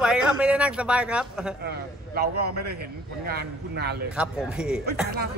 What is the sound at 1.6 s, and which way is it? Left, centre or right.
A man's voice, right.